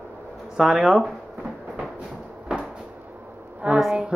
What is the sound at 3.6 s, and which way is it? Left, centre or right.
Speech, right.